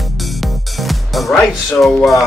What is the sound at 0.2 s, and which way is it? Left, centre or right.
Music, centre.